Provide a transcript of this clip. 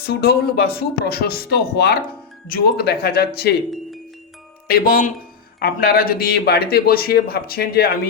সুঢৌল বা সুপ্রশস্ত হওয়ার যোগ দেখা যাচ্ছে। এবং আপনারা যদি বাড়িতে বসে ভাবছেন যে আমি